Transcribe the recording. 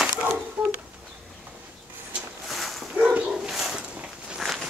Bump.